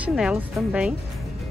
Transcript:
Chinelos também.